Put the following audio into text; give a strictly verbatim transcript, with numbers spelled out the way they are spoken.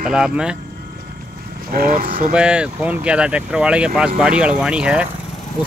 तालाब में। और सुबह फ़ोन किया था ट्रैक्टर वाले के पास, बाड़ी अड़वानी है। उस।